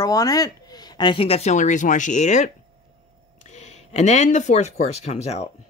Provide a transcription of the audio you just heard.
On it. And I think that's the only reason why she ate it. And then the fourth course comes out.